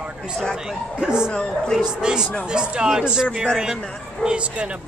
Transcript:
Exactly. No, please, please, no. This dog He deserves better than that. Is going to.